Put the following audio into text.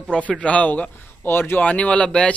Profit रहा होगा। और जो आने वाला बैच।